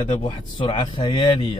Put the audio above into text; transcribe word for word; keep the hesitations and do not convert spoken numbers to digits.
هذا بواحد السرعة خيالية.